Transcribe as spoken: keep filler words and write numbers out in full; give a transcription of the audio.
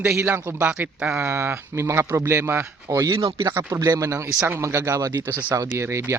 Dahilan kung bakit ah, may mga problema o yun ang pinaka-problema ng isang manggagawa dito sa Saudi Arabia.